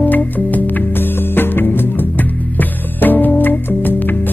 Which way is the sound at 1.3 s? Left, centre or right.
Left.